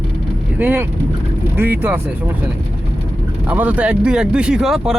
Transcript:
দুই তো আছে, সমস্যা নেই। আপাতত 1 2 1 2 শিখো, পরে।